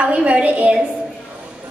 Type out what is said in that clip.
How we wrote it is.